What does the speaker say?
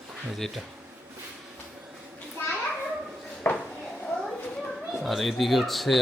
এই যে এটা। আর এদিকে হচ্ছে।